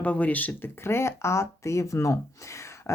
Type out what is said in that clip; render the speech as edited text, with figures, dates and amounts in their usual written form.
Вирішити креативно.